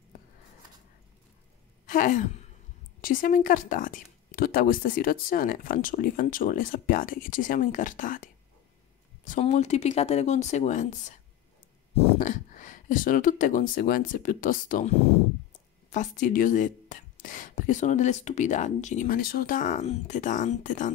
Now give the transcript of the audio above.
Ci siamo incartati. Tutta questa situazione, fanciulli, fanciulle, sappiate che ci siamo incartati. Sono moltiplicate le conseguenze. E sono tutte conseguenze piuttosto fastidiosette, perché sono delle stupidaggini, ma ne sono tante, tante, tante.